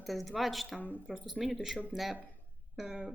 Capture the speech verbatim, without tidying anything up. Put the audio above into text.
тест два, чи там просто змінювати, щоб не е,